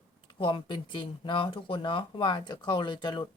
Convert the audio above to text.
ความเป็นจริงเนาะทุกคนเนาะว่าจะเข้าหรือจะหลุด